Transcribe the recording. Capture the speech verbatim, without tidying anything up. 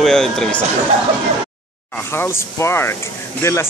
Voy a entrevistar. A Halls Park de la